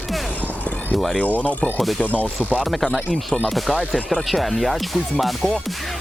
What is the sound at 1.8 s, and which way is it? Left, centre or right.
Speech, centre.